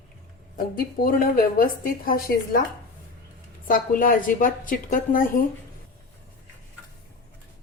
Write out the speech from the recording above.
अगदी पूर्ण व्यवस्थित हा शिजला, चाकूला अजिबात चिटकत नाही.